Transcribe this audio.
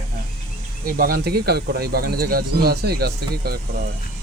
হ্যাঁ, এই বাগান থেকেই কালেক্ট করা হয়। এই বাগানে যে গাছগুলো আছে এই গাছ থেকেই কালেক্ট করা হয়।